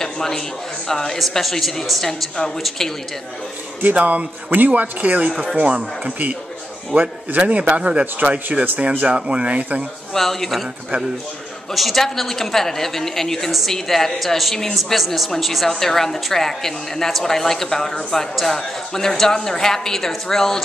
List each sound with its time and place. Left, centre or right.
0.0 s a sound: centre
0.8 s a woman's voice: centre
1.1 s speech: centre
2.3 s a woman's voice: centre
3.8 s speech: right
5.3 s speech: centre
5.6 s speech: right
6.9 s speech: right
7.2 s speech: right
10.1 s a woman's voice: centre
11.7 s a woman's voice: centre